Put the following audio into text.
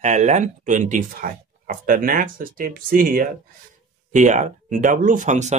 ln 25. After next step, see here W function.